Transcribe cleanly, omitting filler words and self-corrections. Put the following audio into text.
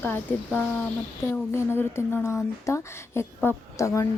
ಕಾಯ್ತಿದ್ವಾ, ಮತ್ತೆ ಹೋಗಿ ಏನಾದರೂ ತಿನ್ನೋಣ ಅಂತ ಎಗ್ ಪಫ್ ತಗೊಂಡು.